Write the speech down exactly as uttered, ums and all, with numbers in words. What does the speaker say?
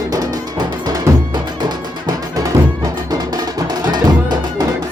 Thanjavur.